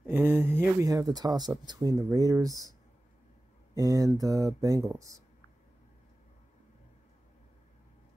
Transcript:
And here we have the toss-up between the Raiders and the Bengals.